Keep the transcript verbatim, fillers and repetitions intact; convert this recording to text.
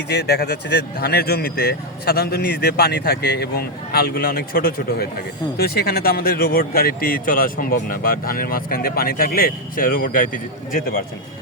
যে দেখা যাচ্ছে যে ধানের জমিতে সাধারণত নিচ দিয়ে পানি থাকে এবং আলগুলো অনেক ছোট ছোট হয়ে থাকে, তো সেখানে তো আমাদের রোবট গাড়িটি চলা সম্ভব না, বা ধানের মাঝখান দিয়ে পানি থাকলে সে রোবট গাড়িটি যেতে পারছেন।